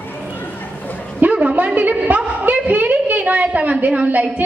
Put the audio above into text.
यो घमण्डीले पक्कै फेरि केही नयाँ सामान देखाउनलाई।